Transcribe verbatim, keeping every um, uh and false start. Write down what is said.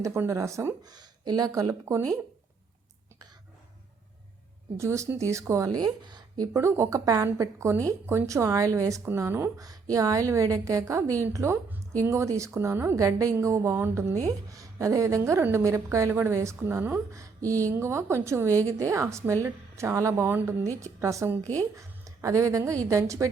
చింతపండు రసం ఇలా కలుపుకొని జ్యూస్ని తీసుకోవాలి. ఇప్పుడు ఒక ప్యాన్ పెట్టుకొని కొంచెం ఆయిల్ వేసుకున్నాను. ఈ ఆయిల్ వేడెక్కాక దీంట్లో ఇంగువ తీసుకున్నాను. గడ్డ ఇంగువ బాగుంటుంది. అదేవిధంగా రెండు మిరపకాయలు కూడా వేసుకున్నాను. ఈ ఇంగువ కొంచెం వేగితే ఆ స్మెల్ చాలా బాగుంటుంది రసంకి. అదేవిధంగా ఈ దంచి.